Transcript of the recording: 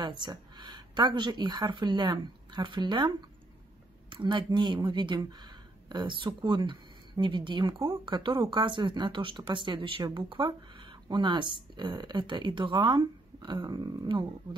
Также и харф лям. Харф лям, над ней мы видим сукун невидимку, который указывает на то, что последующая буква у нас это идгам, ну, в